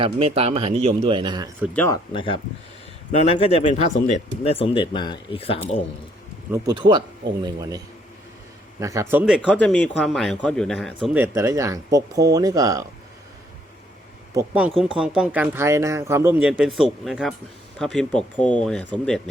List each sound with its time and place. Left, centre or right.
0.0 s speech: right
1.6 s speech: centre
2.1 s speech: left
6.5 s speech: centre
8.8 s speech: centre
11.2 s speech: centre
14.3 s speech: centre